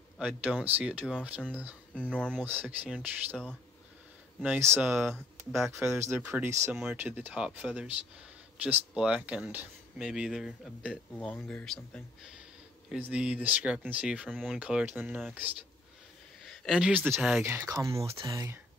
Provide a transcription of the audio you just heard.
I don't see it too often, the normal 60-inch Stella. Nice back feathers. They're pretty similar to the top feathers. Just black, and maybe they're a bit longer or something. Here's the discrepancy from one color to the next. And here's the tag, Commonwealth tag.